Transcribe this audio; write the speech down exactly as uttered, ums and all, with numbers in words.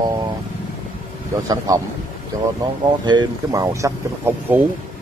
cho sản phẩm, cho nó có thêm cái màu sắc cho nó phong phú.